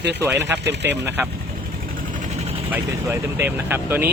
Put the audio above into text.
สวยๆนะครับ เต็มๆนะครับ ใบสวยๆเต็มๆนะครับ ตัวนี้